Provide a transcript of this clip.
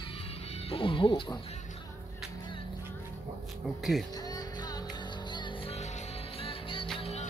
Okay.